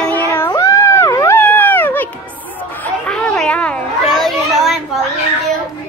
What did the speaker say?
You know, like, oh my God. Girl, you know I'm following you.